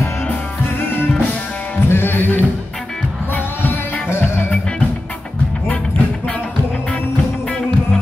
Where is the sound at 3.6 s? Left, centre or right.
Left.